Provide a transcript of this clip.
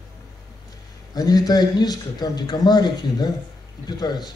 Они летают низко, там, где комарики, да, и питаются.